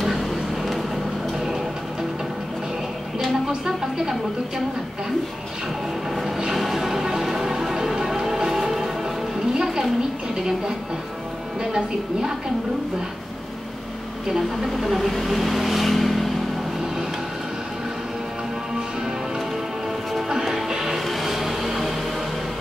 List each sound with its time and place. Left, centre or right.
0.0 s vehicle: centre
3.4 s speech: centre
6.5 s music: centre
11.7 s speech: centre
14.3 s speech: centre
20.2 s music: centre